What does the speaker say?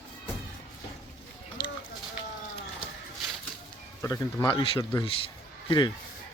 ওটা কিন্তু মা ইসের দেখিস কিরে।